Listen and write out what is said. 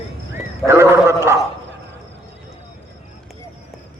వెళ్ళకూడదు అట్లా.